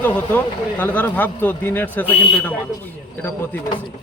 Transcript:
হতো তাহলে তারা ভাবতো দিনের শেষে কিন্তু এটা মানুষ, এটা প্রতিবেশী।